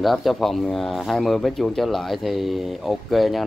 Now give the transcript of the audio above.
Ráp cho phòng 20 mét vuông trở lại thì ok nha.